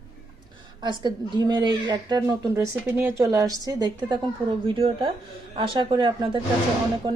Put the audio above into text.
আজকে ডিমের এই একটা নতুন রেসিপি নিয়ে চলে আসছি, দেখতে থাকুন পুরো ভিডিওটা। আশা করি আপনাদের কাছে অনেক অনেক।